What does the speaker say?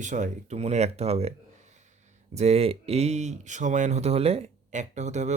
বিষয় একটু মনে রাখতে হবে যে এই সমায়ন হতে হলে একটা হতে হবে।